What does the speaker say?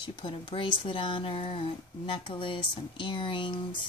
She put a bracelet on her, a necklace, some earrings.